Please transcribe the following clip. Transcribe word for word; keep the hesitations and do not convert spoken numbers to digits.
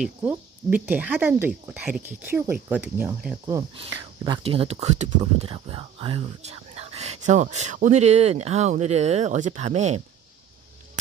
있고 밑에 하단도 있고 다 이렇게 키우고 있거든요. 그래갖고 우리 막둥이가 또 그것도 물어보더라고요. 아유 참나. 그래서 오늘은 아 오늘은 어젯밤에.